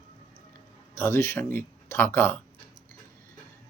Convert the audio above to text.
তাদের সঙ্গে থাকা।